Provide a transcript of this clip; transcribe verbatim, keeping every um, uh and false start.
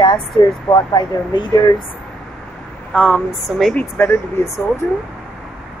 Disasters brought by their leaders. Um, so maybe it's better to be a soldier.